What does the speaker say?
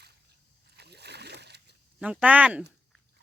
น้องต้าน